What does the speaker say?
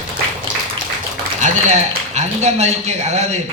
அதில் அங்கம் வகிக்க, அதாவது